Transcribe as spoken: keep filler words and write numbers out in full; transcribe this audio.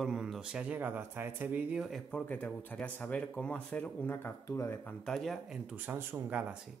El mundo, si has llegado hasta este vídeo es porque te gustaría saber cómo hacer una captura de pantalla en tu Samsung Galaxy.